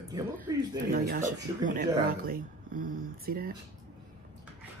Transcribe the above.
I know y'all should want that broccoli. See that?